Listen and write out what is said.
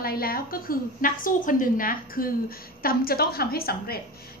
อะไรแล้วก็คือนักสู้คนหนึ่งนะ คือจะต้องทำให้สำเร็จ